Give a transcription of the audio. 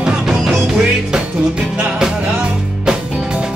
I'm gonna wait till the midnight hour.